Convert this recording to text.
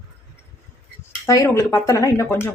தயிர் உங்களுக்கு பத்தலைன்னா இன்னும் கொஞ்சம்.